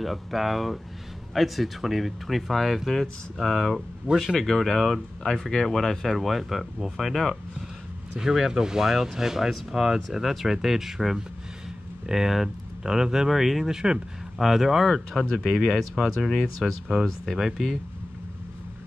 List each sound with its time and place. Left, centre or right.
0.0 s speech: centre
4.1 s speech: right
4.4 s speech: centre
5.2 s speech: centre
6.1 s speech: centre
8.2 s speech: centre
13.3 s speech: centre
13.7 s speech: centre
14.5 s speech: centre